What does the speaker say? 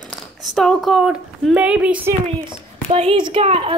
Stone Cold may be serious, but he's got a